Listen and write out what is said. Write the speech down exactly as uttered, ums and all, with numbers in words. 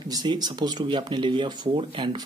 जैसे suppose to be आपने ले लिया फोर एंड।